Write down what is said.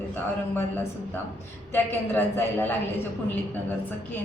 औरंगाबादला सुद्धा त्या केंद्रात जायला लागले, जे पुंडलिक नगरचं केंद्र.